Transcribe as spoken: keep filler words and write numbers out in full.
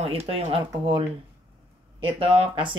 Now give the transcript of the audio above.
Ito yung alcohol. Ito kasi.